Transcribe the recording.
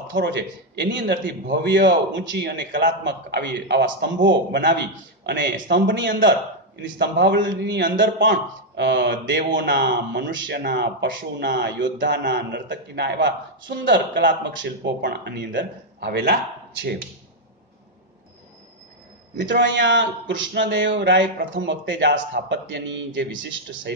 પથ્થરો છે એની અંદરથી ભવ્ય, ઊંચી અને કલાત્મક આવા સ્તંભો બનાવી અને સ્તંભની અંદર, એની સ્તંભાવલીની અંદર પણ દેવોના, મનુષ્યના, પશુના, યોદ્ધાના, નર્તકીના એવા સુંદર કલાત્મક શિલ્પો પણ આની અંદર આવેલા છે. મિત્રો, અહીંયા કૃષ્ણદેવ રાય પ્રથમ વખતે જ આ સ્થાપત્યની જે વિશિષ્ટ શૈલી